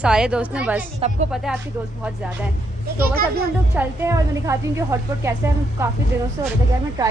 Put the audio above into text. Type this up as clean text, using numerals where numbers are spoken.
सारे दोस्त ने बस सबको पता है आपके दोस्त बहुत ज़्यादा हैं। तो बस अभी हम लोग चलते हैं और मैं दिखाती हूँ कि हॉटपॉट कैसा है। मैं काफ़ी दिनों से हो रहा था कि यार मैं ट्राई।